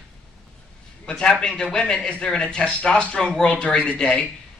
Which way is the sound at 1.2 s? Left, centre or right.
Centre.